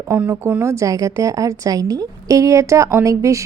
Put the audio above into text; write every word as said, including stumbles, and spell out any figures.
অন্য কোনো জায়গাতে আর যাইনি। এরিয়াটা অনেক বেশি।